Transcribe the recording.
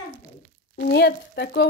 Нет, такого.